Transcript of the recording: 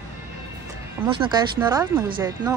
Можно, конечно, разных взять, но